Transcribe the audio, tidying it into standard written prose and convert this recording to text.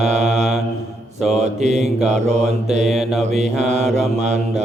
Sotthiṃ karontedha vihāramaṇḍale.